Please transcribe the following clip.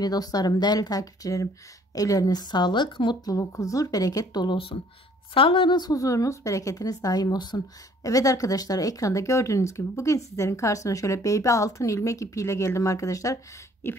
Dostlarım, değerli takipçilerim, evleriniz sağlık, mutluluk, huzur, bereket dolu olsun. Sağlığınız, huzurunuz, bereketiniz daim olsun. Evet arkadaşlar, ekranda gördüğünüz gibi bugün sizlerin karşısına şöyle baby altın ilmek ipiyle geldim arkadaşlar.